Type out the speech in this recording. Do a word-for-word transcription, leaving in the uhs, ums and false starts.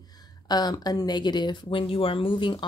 um, a negative when you are moving